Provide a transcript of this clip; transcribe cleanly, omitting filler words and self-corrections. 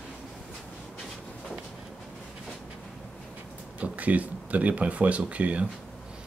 Okay, 38.4 is okay. Yeah?